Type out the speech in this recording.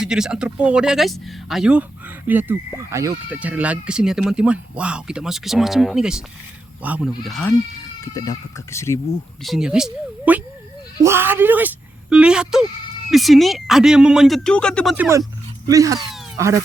Jenis arthropoda ya guys. Ayo lihat tuh. Ayo kita cari lagi ke sini ya teman-teman. Wow, kita masuk ke semak-semak nih guys. Wow, mudah-mudahan kita dapat kaki seribu di sini ya guys. Wih, wah ini guys. Lihat tuh. Di sini ada yang memanjat juga teman-teman. Lihat, ada.